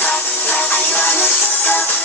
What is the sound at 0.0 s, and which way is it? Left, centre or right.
Music, left.